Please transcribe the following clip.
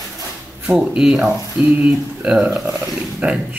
负1哦，120。